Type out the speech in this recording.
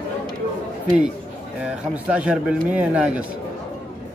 في 15% ناقص.